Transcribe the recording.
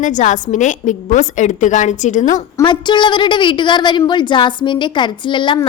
ജാസ്മിനെ big boss എടുത്തു കാണിച്ചിരുന്നു. മറ്റുള്ളവരുടെ വീട്ടുകാർ വരുമ്പോൾ ജാസ്മിന്റെ കരച്ചിലെല്ലാം.